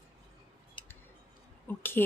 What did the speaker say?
โอเค